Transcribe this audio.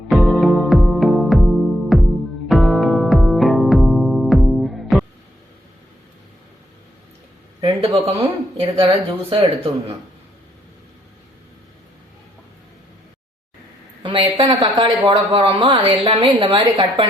ரெண்டு பக்கமும் இருக்கிற ஜூஸை எடுத்துடணும். நம்ம எத்தனை தக்காளி போட போகிறோமோ அது எல்லாமே இந்த மாதிரி கட் பண்ணி.